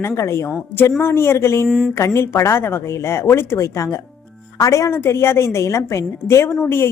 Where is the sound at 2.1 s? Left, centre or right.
Left.